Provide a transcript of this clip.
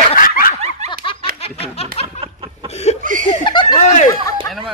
No, ve.